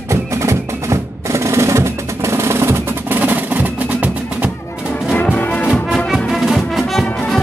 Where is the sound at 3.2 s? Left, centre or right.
Right.